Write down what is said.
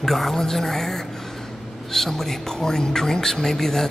Garlands in her hair. Somebody pouring drinks. Maybe